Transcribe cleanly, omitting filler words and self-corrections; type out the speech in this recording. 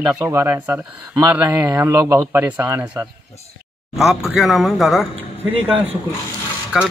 दसों घर हैं सर, मर रहे हैं हम लोग, बहुत परेशान हैं सर। आपका क्या नाम है दादा? श्रीकांत शुक्ल। कल।